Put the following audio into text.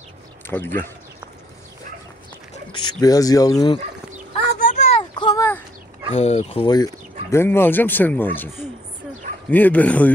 Hadi gel. Küçük beyaz yavrunun... Aa baba kova. Ha, kovayı ben mi alacağım, sen mi alacaksın? Niye ben alıyorum?